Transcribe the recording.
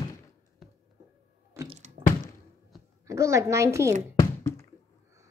I got like 19.